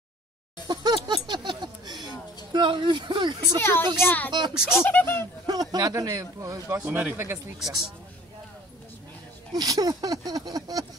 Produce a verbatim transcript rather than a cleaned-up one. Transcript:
Da, vidim da ga Ja, ja. Nadane, pošli da ga slika.